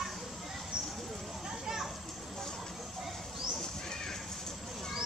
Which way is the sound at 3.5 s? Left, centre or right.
Centre.